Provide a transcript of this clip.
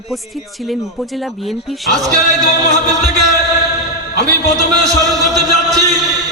উপস্থিত ছিলেন উপজেলা বিএনপির আজকের এই দোয়া মাহফিল থেকে আমি প্রথমে স্মরণ করতে যাচ্ছি।